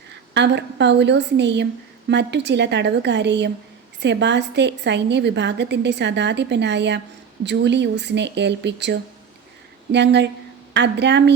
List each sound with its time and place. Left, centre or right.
0.3 s a woman's voice: right